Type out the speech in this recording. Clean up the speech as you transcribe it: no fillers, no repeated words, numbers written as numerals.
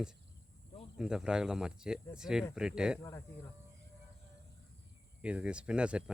இந்த ஃப்ராகில் தான் மாட்டுச்சு. ஸ்டீல் பிரிட்டு. இதுக்கு ஸ்பின்னர் செட்.